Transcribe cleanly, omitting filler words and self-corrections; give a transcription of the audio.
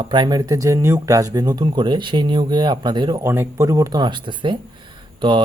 প্রাইমারিতে যে নিয়োগটা আসবে নতুন করে, সেই নিয়োগে আপনাদের অনেক পরিবর্তন আসতেছে। তো